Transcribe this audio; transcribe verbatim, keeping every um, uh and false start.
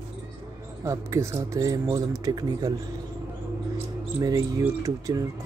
आपके साथ है मौसम टेक्निकल। मेरे यूट्यूब चैनल।